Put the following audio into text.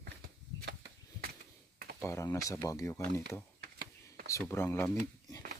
Parang nasa Baguio ka nito. Sobrang lamig.